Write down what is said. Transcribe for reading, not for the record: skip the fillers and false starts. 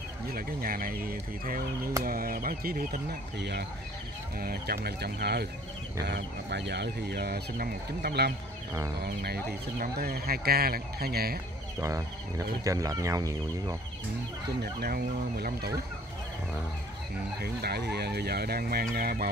Với lại cái nhà này thì theo như báo chí đưa tin á, thì chồng này là chồng hờ, bà vợ thì sinh năm 1985, còn này thì sinh năm tới 2K là 2000 á. Trời ơi, nó cũng chênh lệch nhau nhiều chứ không? Ừ, chênh lệch nhau 15 tuổi. Ừ, hiện tại thì người vợ đang mang bầu.